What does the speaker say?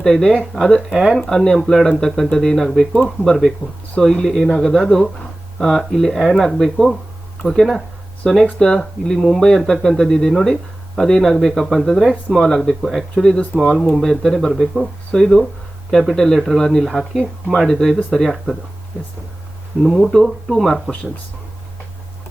ಇದೆ, ಅದು an unemployed ಅಂತಕ್ಕಂಥದ್ದು ಏನಾಗಬೇಕು? ಬರಬೇಕು. ಸೊ ಇಲ್ಲಿ ಏನಾಗದ ಅದು? ಇಲ್ಲಿ ಆ್ಯನ್ ಆಗಬೇಕು, ಓಕೆನಾ? ಸೊ ನೆಕ್ಸ್ಟ್ ಇಲ್ಲಿ ಮುಂಬೈ ಅಂತಕ್ಕಂಥದ್ದು ಇದೆ ನೋಡಿ, ಅದೇನಾಗಬೇಕಪ್ಪ ಅಂತಂದರೆ ಸ್ಮಾಲ್ ಆಗಬೇಕು. ಆ್ಯಕ್ಚುಲಿ ಇದು ಸ್ಮಾಲ್ ಮುಂಬೈ ಅಂತಲೇ ಬರಬೇಕು. ಸೊ ಇದು ಕ್ಯಾಪಿಟಲ್ ಲೆಟರ್ಗಳನ್ನು ಇಲ್ಲಿ ಹಾಕಿ ಮಾಡಿದರೆ ಇದು ಸರಿ ಆಗ್ತದೆ. Yes, move to 2 mark questions.